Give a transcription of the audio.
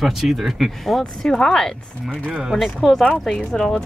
Much either. Well, it's too hot. I guess. When it cools off, they use it all the